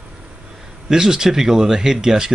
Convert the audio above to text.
This is typical of a head gasket.